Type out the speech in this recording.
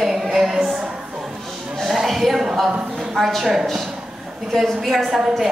Is the hymn of our church, because we are Seventh-day.